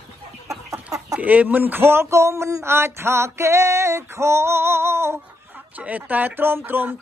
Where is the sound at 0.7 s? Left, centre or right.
Right.